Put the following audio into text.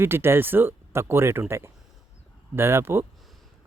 వీటి టైల్స్ తక్కువ రేటు ఉంటాయి. దాదాపు.